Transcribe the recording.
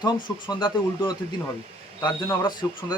প্রথম সুখ সন্ধ্যাতে উল্টো রথের দিন হবে, তার জন্য আমরা সুখ সন্ধ্যা।